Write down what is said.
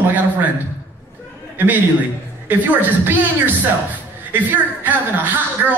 I got a friend. Immediately. If you are just being yourself, if you're having a hot girl